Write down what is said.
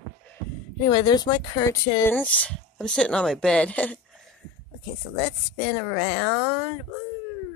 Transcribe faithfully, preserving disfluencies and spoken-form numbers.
Anyway, there's my curtains. I'm sitting on my bed. Okay, so let's spin around.